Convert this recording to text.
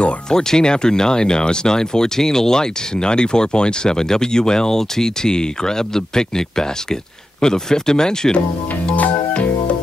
14 after 9 now. It's 9:14. Light 94.7 WLTT. Grab the picnic basket with a Fifth Dimension.